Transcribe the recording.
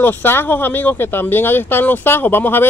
Los ajos, amigos, que también ahí están los ajos. Vamos a ver.